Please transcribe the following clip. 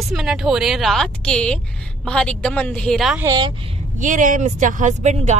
Minute हो रहे हैं रात के, बाहर एकदम अंधेरा है। ये रहे मिस्टर हस्बैंड।